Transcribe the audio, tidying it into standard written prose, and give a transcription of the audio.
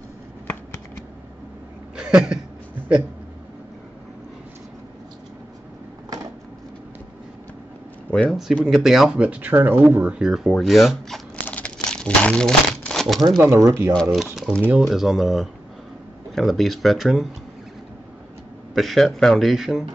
Well, see if we can get the alphabet to turn over here for you. O'Neill. O'Hearn's on the rookie autos. O'Neill is on the kind of the base veteran. Bichette Foundation.